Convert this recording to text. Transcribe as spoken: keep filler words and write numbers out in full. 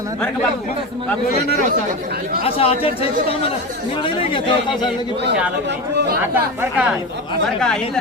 बरं का बापू? बापू. येणार होता. असा आचारसंहितेत आम्हाला निर्णय नाही घेता येत असा लगेच. आता बरं का, बरं का, हे.